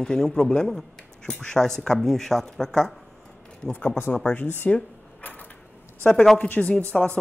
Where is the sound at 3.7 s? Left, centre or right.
Left.